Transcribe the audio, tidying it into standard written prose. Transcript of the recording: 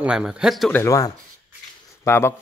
Này mà hết chỗ để loa. Và.